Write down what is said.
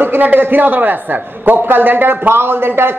దొరికినట్టుగా తినవతల వేస్తాడు. కుక్కలు తింటాడు, పాములు తింటాడు.